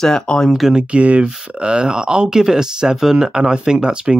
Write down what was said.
I'm going to give, I'll give it a 7, and I think that's being